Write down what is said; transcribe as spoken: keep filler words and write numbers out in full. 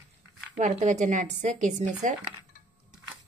വറുത്ത് വെച്ച നട്ട്സ്, കിസ്മിസ്.